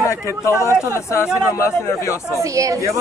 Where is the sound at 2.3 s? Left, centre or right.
Right.